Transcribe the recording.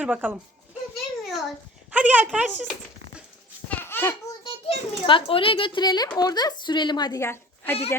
Bakalım. Demiyor. Hadi gel karşı. Burada demiyor. Bak oraya götürelim. Orada sürelim, hadi gel. Hadi gel.